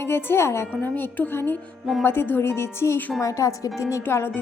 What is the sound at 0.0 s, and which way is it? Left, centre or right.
Speech, left.